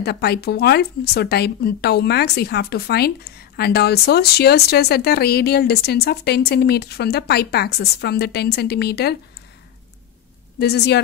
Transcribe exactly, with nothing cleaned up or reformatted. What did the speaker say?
The pipe wall, so type tau max you have to find, and also shear stress at the radial distance of ten centimeter from the pipe axis, from the ten centimeter. This is your